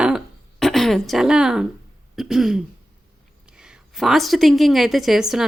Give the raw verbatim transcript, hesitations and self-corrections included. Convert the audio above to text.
చాలా fast thinking అయితే చేస్తున్నాను.